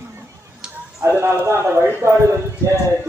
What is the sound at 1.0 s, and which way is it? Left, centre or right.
A man's voice, right.